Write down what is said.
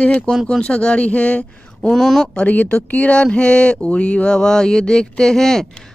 कौन कौन सा गाड़ी है। उन्होंने, अरे ये तो किरण है। उड़ी बाबा, ये देखते हैं।